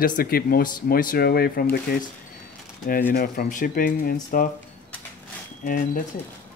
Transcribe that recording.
Just to keep most moisture away from the case, and you know, from shipping and stuff. And that's it.